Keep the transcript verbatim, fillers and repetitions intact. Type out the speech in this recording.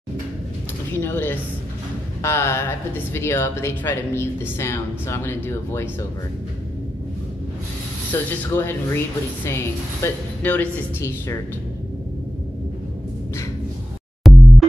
If you notice, uh, I put this video up, but they try to mute the sound, so I'm gonna do a voiceover. So just go ahead and read what he's saying, but notice his t-shirt.